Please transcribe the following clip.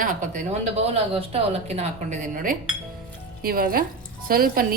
ಹಾಕೋತೀನಿ. ಒಂದು ಬೌಲ್ ಆಗುವಷ್ಟು ಅವಲಕ್ಕಿನ ಹಾಕ್ಕೊಂಡಿದ್ದೀನಿ ನೋಡಿ. ಇವಾಗ ಸ್ವಲ್ಪ.